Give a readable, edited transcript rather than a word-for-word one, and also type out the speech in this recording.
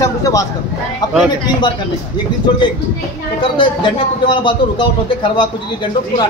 Shampoo से wash करो। हफ्ते में 3 बार करने का, एक दिन छोड़ के एक दिन। तो करते झड़ने टूटने वाला बात तो रुकावट होते, खरवा खुजली डंडो पूरा।